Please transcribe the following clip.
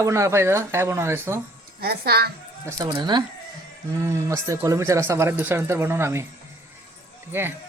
बनवणार पाहिजे, काय बनवणार आहेस तू? रसा. रस्सा बनव ना. मस्त कोलंबीचा रस्सा बऱ्याच दिवसानंतर बनवणार आम्ही. ठीक आहे.